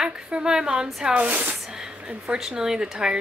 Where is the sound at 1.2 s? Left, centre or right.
Right.